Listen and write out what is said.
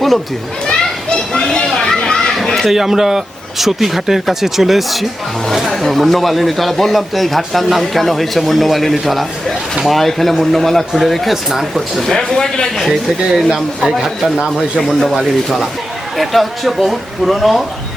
উপলব্ধি হয়। এই আমরা সতীঘাটের কাছে চলে এসেছি। মুন্ডমালিনীতলা বললাম তো, এই ঘাটটার নাম কেন হয়েছে মুন্ডমালিনীতলা? মা এখানে মুন্ডমালা খুলে রেখে স্নান করতেন, সেই থেকে এই ঘাটটার নাম হয়েছে মুন্ডমালিনীতলা। এটা হচ্ছে বহুত পুরনো।